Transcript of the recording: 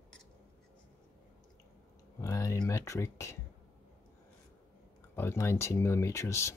And in metric, about 19 millimeters.